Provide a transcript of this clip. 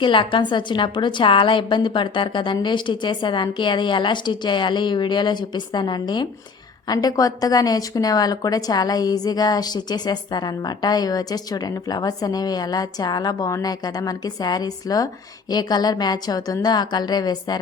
లక్కన్స్ వచ్చినప్పుడు చాలా ఇబ్బంది పడతారు కదండి స్టిచ్ చేసేదానికి. అది ఎలా స్టిచ్ చేయాలి ఈ వీడియోలో చూపిస్తానండి. అంటే కొత్తగా నేర్చుకునే వాళ్ళు కూడా చాలా ఈజీగా స్టిచ్ చేసేస్తారనమాట. ఇవి వచ్చేసి చూడండి, ఫ్లవర్స్ అనేవి ఎలా చాలా బాగున్నాయి కదా. మనకి శారీస్లో ఏ కలర్ మ్యాచ్ అవుతుందో ఆ కలరే వేస్తారు.